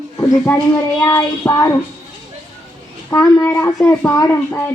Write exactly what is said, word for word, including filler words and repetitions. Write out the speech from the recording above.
புது தலைமுறையாய் பாரும். காமராசர் பாடம்.